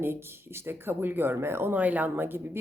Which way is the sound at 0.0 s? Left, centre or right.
Right.